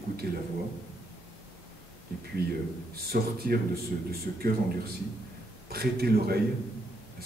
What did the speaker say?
Écouter la voix, et puis sortir de ce cœur endurci, prêter l'oreille à